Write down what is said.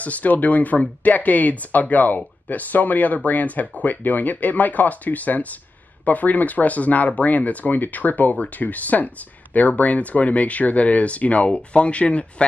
Is still doing from decades ago that so many other brands have quit doing. It might cost 2 cents, but Freedom Express is not a brand that's going to trip over 2 cents. They're a brand that's going to make sure that it is, you know, function,